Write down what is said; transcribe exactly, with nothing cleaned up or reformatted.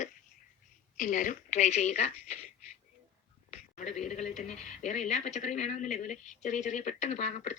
എല്ലാവരും ട്രൈ ചെയ്യുക. നമ്മുടെ വീടുകളിൽ തന്നെ വേറെ എല്ലാ പച്ചക്കറിയും വേണമെന്നില്ല, ഇതുപോലെ ചെറിയ ചെറിയ പെട്ടെന്ന് പാകപ്പെടുത്തി.